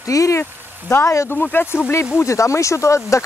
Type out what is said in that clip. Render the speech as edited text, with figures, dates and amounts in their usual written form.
4. Да, я думаю, 5 рублей будет. А мы еще до